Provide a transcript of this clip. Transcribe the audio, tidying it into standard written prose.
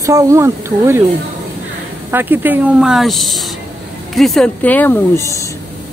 Só um antúrio. Aqui tem umas crisantemos.